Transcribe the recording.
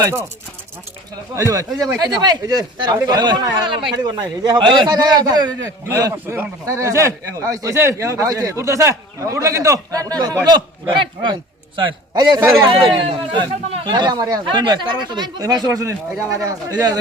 এই যে ভাই। এই যে ভাই। এই যে ভাই। এই যে। খালি কর নাই, এই যে। হয়েছে, হয়েছে, উঠতেছে, উঠলো কিন্তু, উঠলো। স্যার। এই যে স্যার, আমার। শুন ভাই, এই 500 500 নিন। এই যে আমার। এই যে।